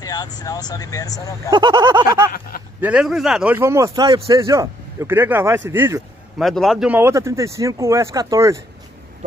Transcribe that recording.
Sinal só libera Sorocaba. Beleza, gurizada? Hoje vou mostrar aí pra vocês, ó. Eu queria gravar esse vídeo, mas do lado de uma outra 35 S14.